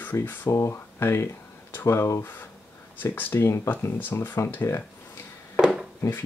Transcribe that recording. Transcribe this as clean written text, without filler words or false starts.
3, 4, 8, 12, 16 buttons on the front here. And if